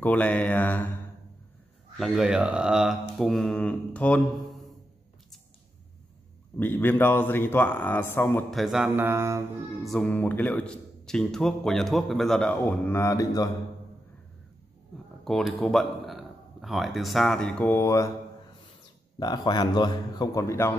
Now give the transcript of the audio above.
Cô này là người ở cùng thôn, bị viêm đau dây thần kinh tọa, sau một thời gian dùng một cái liệu trình thuốc của nhà thuốc thì bây giờ đã ổn định rồi. Cô thì cô bận, hỏi từ xa thì cô đã khỏi hẳn rồi, không còn bị đau.